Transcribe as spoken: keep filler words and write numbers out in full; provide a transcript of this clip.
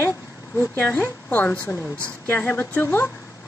वो क्या है? कॉन्सोनेंट्स। क्या है बच्चों वो?